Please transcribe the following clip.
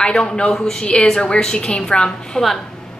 I don't know who she is or where she came from. Hold on.